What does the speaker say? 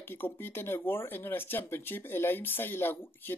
Que compite en el World Endurance Championship, en la IMSA y en la